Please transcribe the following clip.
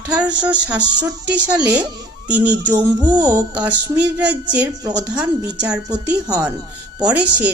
1867 সালে তিনি জম্মু ও কাশ্মীর রাজ্যের প্রধান বিচারপতি হন। পরে সে